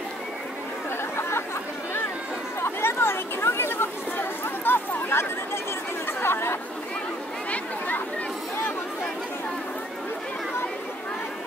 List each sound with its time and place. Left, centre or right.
2.6 s chatter: left